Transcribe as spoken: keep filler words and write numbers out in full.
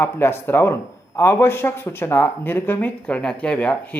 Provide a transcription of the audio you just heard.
आपल्या स्तरावरून आवश्यक सूचना निर्गमित करण्यात याव्या ही.